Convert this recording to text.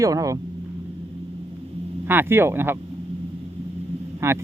ที่ยวนะครับผม ห้าเที่ยวนะครับ ห้า